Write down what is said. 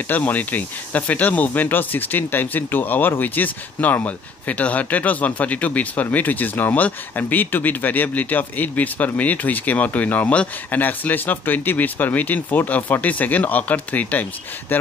Fetal monitoring. The fetal movement was 16 times in 2 hours, which is normal. Fetal heart rate was 142 beats per minute, which is normal, and beat to beat variability of 8 beats per minute, which came out to be normal, and acceleration of 20 beats per minute in 40 seconds occurred 3 times. There